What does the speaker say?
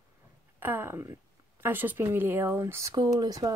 I've just been really ill in school as well.